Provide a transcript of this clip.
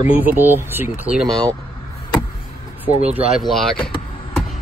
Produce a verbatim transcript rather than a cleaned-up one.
Removable, so you can clean them out. Four-wheel drive lock.